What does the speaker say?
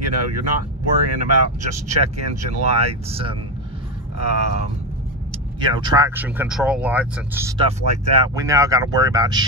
You know, you're not worrying about just check engine lights and, you know, traction control lights and stuff like that. We now got to worry about